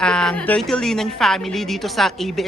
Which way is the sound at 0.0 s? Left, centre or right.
Centre.